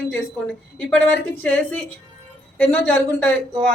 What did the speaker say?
చేసుకోండి. ఇప్పటి వరకు చేసి ఎన్నో జరుగుంటాయి.